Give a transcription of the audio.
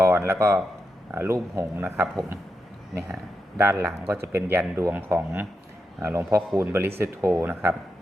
รแล้วก็รูปหงส์นะครับผม นี่ฮะด้านหลังก็จะเป็นยันดวงของ หลวงพ่อคูณบริสุทธโธนะครับ